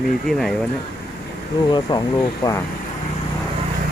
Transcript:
มีที่ไหนวันนี้ ลูกละ2 โลกว่า